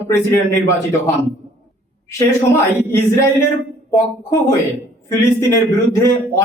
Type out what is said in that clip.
President নির্বাচিত হন। সে সময় ইসরায়েলের পক্ষ হয়ে ফিলিস্তিনের বিরুদ্ধে।